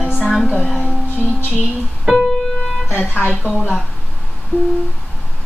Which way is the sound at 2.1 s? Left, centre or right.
Centre.